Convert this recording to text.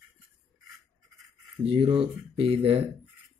Zero be the